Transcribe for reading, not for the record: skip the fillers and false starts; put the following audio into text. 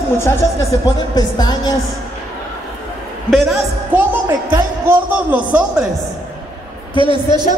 Muchachas que se ponen pestañas. Verás cómo me caen gordos los hombres que les echan.